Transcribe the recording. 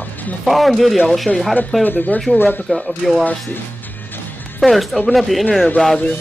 In the following video, I will show you how to play with the virtual replica of YoRC. First, open up your internet browser,